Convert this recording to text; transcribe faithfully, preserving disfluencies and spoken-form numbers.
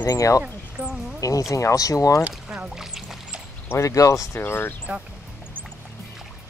Anything else? Anything else you want? Way to go, Stuart. Okay.